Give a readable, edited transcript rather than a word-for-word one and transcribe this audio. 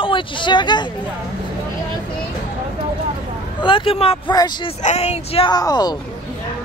With you, sugar? Look at my precious angel.